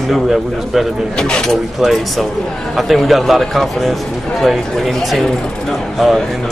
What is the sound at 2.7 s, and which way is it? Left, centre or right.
A man's voice, centre.